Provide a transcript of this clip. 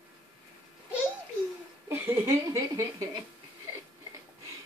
Baby.